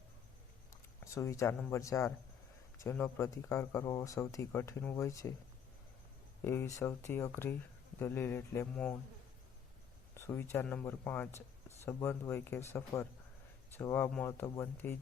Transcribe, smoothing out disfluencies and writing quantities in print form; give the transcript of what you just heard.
સુવિચાર number 4, જેનો પ્રતિકાર કરવો સૌથી કઠિન હોય છે એવી સૌથી અઘરી દલીલ એટલે મૌન. સુવિચાર નંબર 5, સંબંધ હોય કે સફર, જવાબ મળતો બંધ થઈ.